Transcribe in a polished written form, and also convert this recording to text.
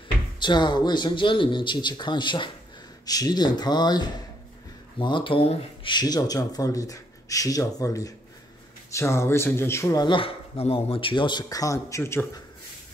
这卫生间里面进去看一下，洗脸台、马桶、洗澡间分离的，洗澡分离。这卫生间出来了，那么我们主要是看这就。